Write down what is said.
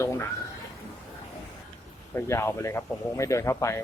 โรงหนัง ก็ยาวไปเลยครับ ผมคงไม่เดินเข้าไป